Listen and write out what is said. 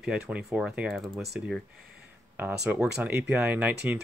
24. I think I have them listed here. So it works on API 19